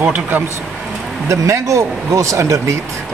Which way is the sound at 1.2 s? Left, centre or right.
Right.